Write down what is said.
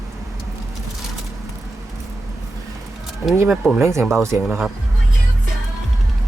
อันนี้เป็นปุ่มเร่งเสียงเบาเสียงนะครับ